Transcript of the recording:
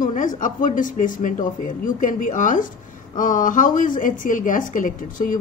Known as upward displacement of air. You can be asked, how is HCl gas collected? So you